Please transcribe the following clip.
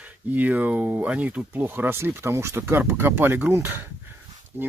И они тут плохо росли, потому что карпы копали грунт.